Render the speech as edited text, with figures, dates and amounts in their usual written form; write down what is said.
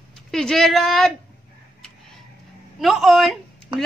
Si Gerard, noon,